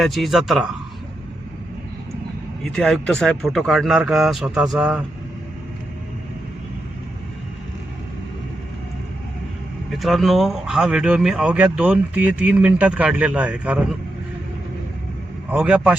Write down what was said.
ची जत्रा. इथे आयुक्त साहेब फोटो काढणार का स्वतःचा? मित्रांनो, हा व्हिडिओ मी अवघ्या 2 ते 3 मिनिटात काढलेला आहे, कारण अवघ्या 500.